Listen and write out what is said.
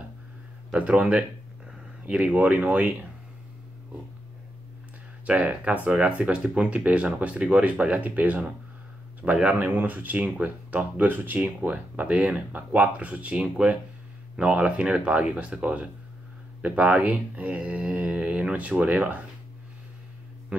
D'altronde i rigori noi... Cioè, cazzo ragazzi, questi punti pesano, questi rigori sbagliati pesano. Sbagliarne 1 su 5, no, 2 su 5, va bene, ma 4 su 5, no, alla fine le paghi queste cose. Le paghi e non ci voleva. Non